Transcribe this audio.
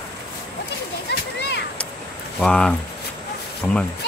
와, 정말.